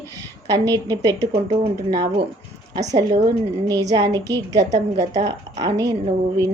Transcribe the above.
కన్నీటిని పెట్టుకుంటూ ఉంటున్నావు. అసలు నిజానికి గతం గత అని నువ్వు.